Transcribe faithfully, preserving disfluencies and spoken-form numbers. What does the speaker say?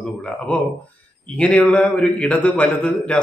കൂടാ. അപ്പോൾ ഇങ്ങനെയുള്ള ഒരു ഇടത് വലത്.